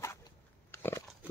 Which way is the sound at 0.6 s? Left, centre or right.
Left.